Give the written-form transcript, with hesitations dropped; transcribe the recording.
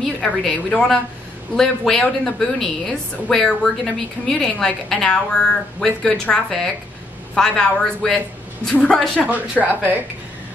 Every day. We don't want to live way out in the boonies where we're going to be commuting like an hour with good traffic, 5 hours with rush hour traffic.